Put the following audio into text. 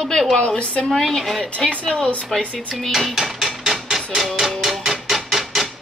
A little bit while it was simmering, and it tasted a little spicy to me, so.